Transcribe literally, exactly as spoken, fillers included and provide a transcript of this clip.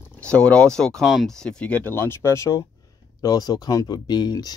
So it also comes, if you get the lunch special, it also comes with beans.